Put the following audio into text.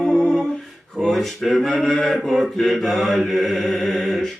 Хоч ти мене покидаєш.